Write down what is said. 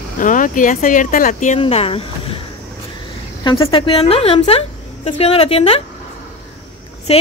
Oh, que ya está abierta la tienda. ¿Hamza está cuidando? ¿Hamza? ¿Estás cuidando la tienda? ¿Sí?